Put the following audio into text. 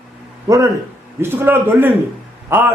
చూడండి, ఇసుకలో దొల్లింది. ఆ.